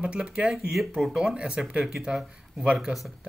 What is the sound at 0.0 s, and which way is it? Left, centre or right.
Speech, centre.